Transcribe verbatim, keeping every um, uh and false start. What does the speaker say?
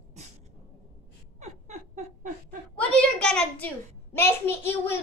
What are you gonna do? Make me eat with